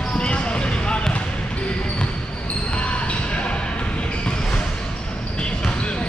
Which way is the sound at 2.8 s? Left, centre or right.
Left.